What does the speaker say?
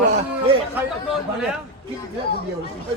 นี่ใคร ต้องโดนอยู่แล้ว คิดเรื่องคนเดียวเลย